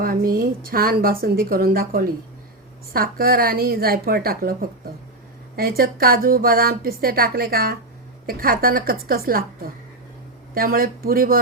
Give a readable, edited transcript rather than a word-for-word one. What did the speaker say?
आम्ही छान बासुंदी करून दाखवली. साखर आणि जायफळ टाकलं फक्त. ह्याच्यात काजू, बदाम, पिस्ते टाकले का ते खाताना कचकच लागतं, त्यामुळे पुरी.